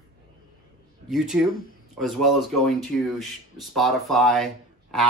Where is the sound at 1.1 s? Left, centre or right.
Centre.